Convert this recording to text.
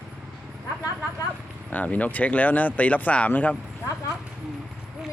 รับรับรับรับ พี่นกเช็คแล้วนะ ตีรับสามนะครับ รับรับ